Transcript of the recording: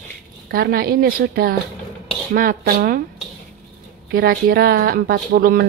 Karena ini sudah mateng, kira-kira 40 menit.